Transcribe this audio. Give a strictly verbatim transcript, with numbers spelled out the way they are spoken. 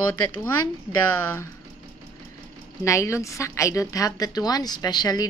That one, the nylon sack. I don't have that one, especially.